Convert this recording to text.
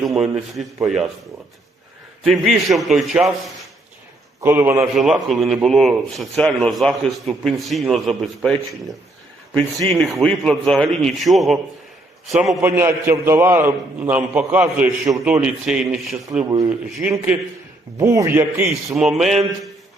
Думаю, не слід пояснювати. Тим більше в той час, коли вона жила, коли не було соціального захисту, пенсійного забезпечення, пенсійних виплат, взагалі нічого. Само поняття вдова нам показує, що в долі цієї нещасливої жінки був якийсь момент.